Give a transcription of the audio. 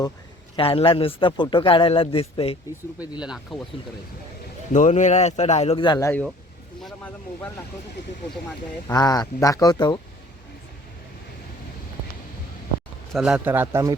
फॅनला नुसतं फोटो काढायलाच दिसतंय. 30 रुपये दिला ना, अख्खा वसूल करायचं. दोन वेळा असा डायलॉग झाला यो. तुम्हाला माझा मोबाईल दाखवतो, किती फोटो माझे आहेत. हा, दाखवतो. चला तर आता मी.